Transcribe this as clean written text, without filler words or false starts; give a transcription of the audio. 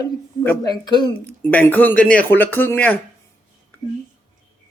ก็แบ่งครึ่ง แบ่งครึ่งกันเนี่ย คนละครึ่งเนี่ย